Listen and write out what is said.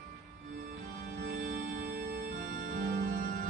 (no speech)